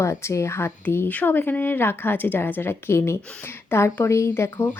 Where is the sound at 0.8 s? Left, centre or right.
Left.